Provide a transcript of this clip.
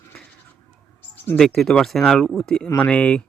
দেখতেই তো পারছেন। আর মানে।